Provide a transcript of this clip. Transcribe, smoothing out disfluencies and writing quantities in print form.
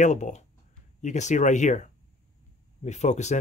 Available. You can see right here. Let me focus in.